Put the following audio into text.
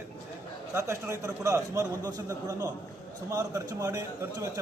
ಸಾಕಷ್ಟು ರೈತರು ಕೂಡ ಸುಮಾರು ಒಂದು ವರ್ಷದಿಂದ ಕೂಡ ಸುಮಾರು ಖರ್ಚು ಮಾಡಿ, ಖರ್ಚು ವೆಚ್ಚ.